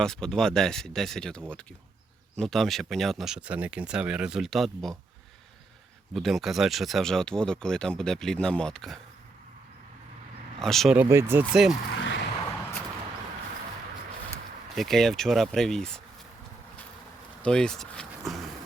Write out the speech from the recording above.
Раз по 2, 10, 10 отводків. Ну, там ще понятно, що це не кінцевий результат, бо будемо казати, що це вже отводок, коли там буде плідна матка. А що робити з цим, яке я вчора привіз? Тобто.